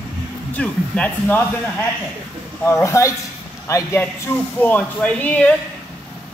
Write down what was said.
2. That's not gonna happen. All right? I get 2 points right here.